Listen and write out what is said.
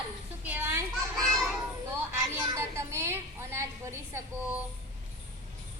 શું કહેવાય? તો આની અંદર તમે અનાજ ભરી શકો.